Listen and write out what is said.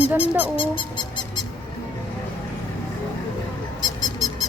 Ang ganda oh.